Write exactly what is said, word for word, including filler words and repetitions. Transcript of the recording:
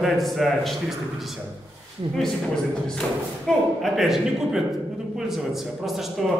Дать за четыреста пятьдесят. Ну, если кого заинтересован. Ну, опять же, не купят, буду пользоваться. Просто что...